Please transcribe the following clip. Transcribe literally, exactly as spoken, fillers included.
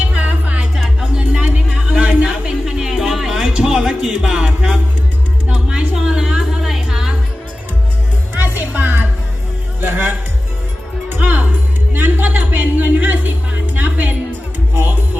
คะฝ่ายจัดเอาเงินได้ไหมคะ เอาเงินนับเป็นคะแนนได้ ดอกไม้ช่อละกี่บาทครับ ดอกไม้ช่อละเท่าไหร่คะ ห้าสิบบาท นะฮะ อ่านั้นก็จะเป็นเงิน ห้าสิบ บาทนะเป็น ขอข